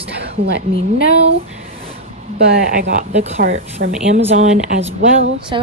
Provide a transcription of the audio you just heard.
Let me know. But I got the cart from Amazon as well. So